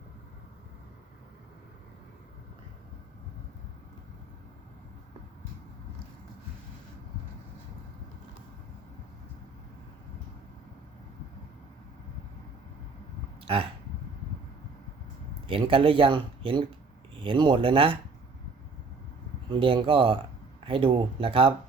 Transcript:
อ่ะ เห็นกันหรือยังเห็นหมดเลยนะ เรียงก็ให้ดูนะครับ